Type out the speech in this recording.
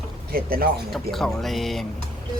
เห็ดแต่นอกเนี่ย กับข้าวแลง